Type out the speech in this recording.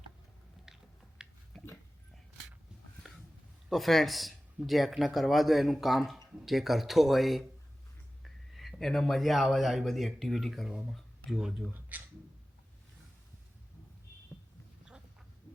તો ફ્રેન્ડ્સ, જેકને કરવા દો એનું કામ જે કરતો હોય એને મજા આવે છે આવી બધી એક્ટિવિટી કરવામાં. જુઓ જુઓ.